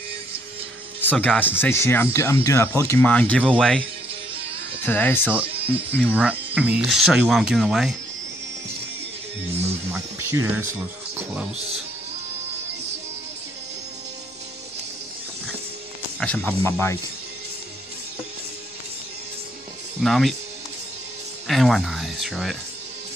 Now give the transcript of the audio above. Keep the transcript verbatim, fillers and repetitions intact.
So guys, Sensation here. I'm, do I'm doing a Pokemon giveaway today. So let me run, let me show you what I'm giving away. Let me move my computer, it's a little close. Actually, I'm hopping my bike. No, I mean, and why not? Screw it.